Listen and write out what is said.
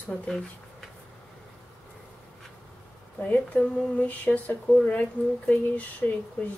Смотреть. Поэтому мы сейчас аккуратненько ей шейку.